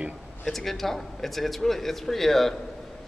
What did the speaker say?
It's a good time. It's pretty.